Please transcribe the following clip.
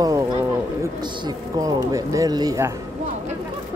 1, 3, 4.